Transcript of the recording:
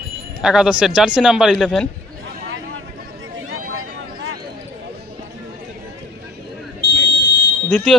একাদশের jersey number 11। দ্বিতীয়।